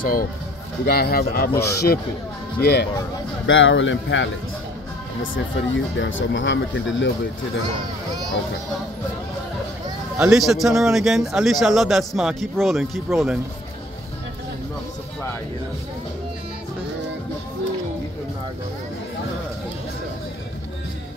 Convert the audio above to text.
So we gotta have, I'm gonna ship it. Yeah, barrel and pallets. I'm gonna send for the youth down so Muhammad can deliver it to them. Okay. Alicia, turn around again. Alicia, I love that smile. Keep rolling, keep rolling. Enough supply, you know.